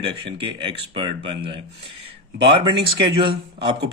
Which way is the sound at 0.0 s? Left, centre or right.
Right.